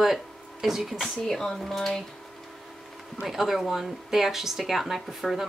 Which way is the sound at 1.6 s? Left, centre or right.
Centre.